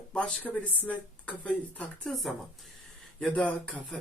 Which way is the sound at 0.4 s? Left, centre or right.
Left.